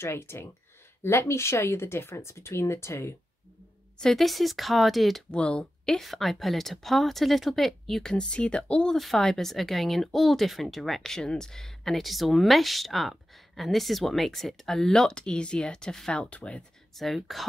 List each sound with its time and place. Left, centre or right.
0.0 s speech: left
4.0 s speech: centre
5.3 s speech: centre
8.9 s speech: centre
16.9 s speech: centre